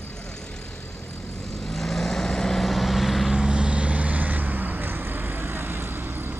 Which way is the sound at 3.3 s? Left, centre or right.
Centre.